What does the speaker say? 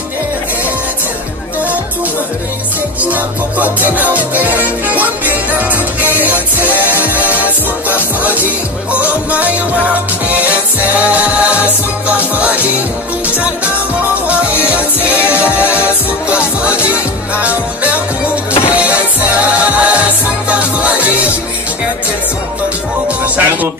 Natuma message na popote naongea, waambie Airtel Super 4G, oh my one Airtel Super 4G, mtandao wa Airtel Super 4G, hauna Airtel Super 4G, Airtel Super 4G. Kama.